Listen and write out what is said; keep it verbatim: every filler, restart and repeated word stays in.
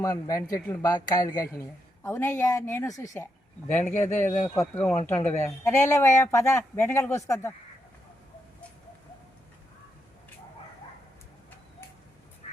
మన బెండ చెట్లు బాగా కాయలు కాసినాయి. అవునయ్యా, నేను చూసా. బెండకాయ ఏదైనా కొత్తగా వంట ఉండదే. సరేలేవయ్యా, పద బెండకాయలు కోసుకొద్దాం.